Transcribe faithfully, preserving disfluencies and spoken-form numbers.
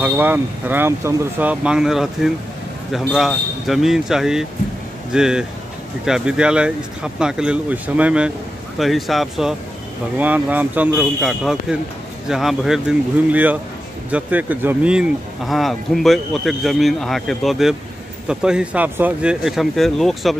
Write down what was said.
भगवान रामचंद्रसँ मांगने रहथिन जे हमरा जमीन चाही जे एकटा विद्यालय स्थापनाके लेल ओहि समयमे, ताहि हिसाबसँ भगवान रामचंद्र हुनका कहलखिन जे अहाँ भरि दिन घुमि लिअ, जतेक जमीन अहाँ घुमबै ओतेक जमीन अहाँके दऽ देब। तऽ ताहि हिसाबसँ जे एहिठामके लोकसब।